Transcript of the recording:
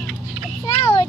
It's now.